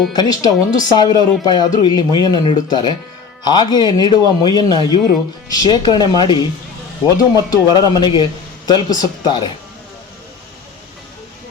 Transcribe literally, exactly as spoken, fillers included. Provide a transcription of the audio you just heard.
ಕನಿಷ್ಠ ಒಂದು ಸಾವಿರ ರೂಪಾಯಿ ಆದರೂ ಇಲ್ಲಿ ಮೊಯ್ಯನ್ನು ನೀಡುತ್ತಾರೆ. ಹಾಗೆಯೇ ನೀಡುವ ಮೊಯ್ಯನ್ನು ಇವರು ಶೇಖರಣೆ ಮಾಡಿ ವಧು ಮತ್ತು ವರರ ಮನೆಗೆ ತಲುಪಿಸುತ್ತಾರೆ.